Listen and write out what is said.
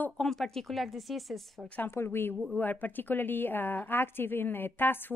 On particular diseases. For example, we are particularly active in a task